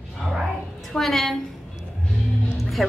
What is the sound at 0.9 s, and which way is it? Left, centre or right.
Speech, centre.